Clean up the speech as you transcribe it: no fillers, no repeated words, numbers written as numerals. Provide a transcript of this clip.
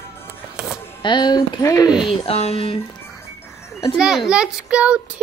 Okay, let's go to.